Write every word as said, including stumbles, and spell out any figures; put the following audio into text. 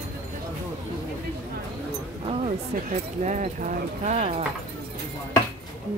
Oh, sepetler harika.